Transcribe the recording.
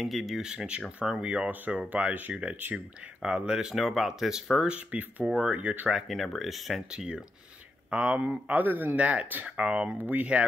Give you SignatureConfirm. We also advise you that you let us know about this first before your tracking number is sent to you. Other than that, we have